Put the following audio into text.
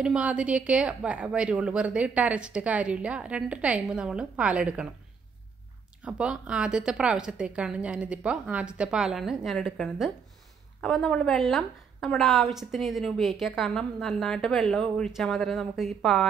ഒരുമാതിരിയൊക്കെ വരുള്ളൂ. വെറുതെ ഇട്ട് അരച്ചിട്ട് കാര്യമില്ല. 2 ടൈം നമ്മൾ പാലെടുക്കണം. അപ്പോൾ ആദ്യത്തെ പ്രാവശ്യത്തേക്കാണ് ഞാനിതിപ്പോൾ ആദ്യത്തെ പാലാണ് ഞാൻ എടുക്കുന്നത്. അപ്പോൾ നമ്മൾ വെള്ളം നമ്മുടെ ആവശ്യത്തിന് ഇതിന് ഉപയോഗിക്കുക. കാരണം നന്നായിട്ട് വെള്ളം ഒഴിച്ചാൽ മാത്രമേ നമുക്ക് ഈ പാൽ.